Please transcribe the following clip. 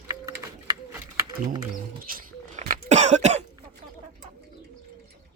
Ne oluyor lan? Açıl.